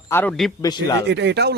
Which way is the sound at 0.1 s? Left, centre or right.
Centre.